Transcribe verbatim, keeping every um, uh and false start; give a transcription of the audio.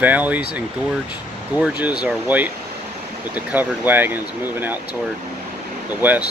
Valleys and gorge, gorges are white with the covered wagons moving out toward the west.